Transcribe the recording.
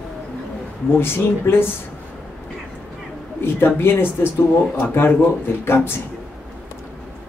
Muy simples, y también este estuvo a cargo del CAPSE.